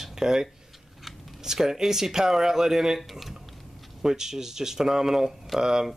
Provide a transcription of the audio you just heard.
Okay, it's got an AC power outlet in it, which is just phenomenal.